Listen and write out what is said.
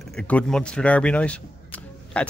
A good Munster Derby night? I